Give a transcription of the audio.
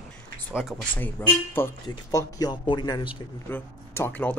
So like I was saying, bro, fuck y'all 49ers fans, bro. Talking all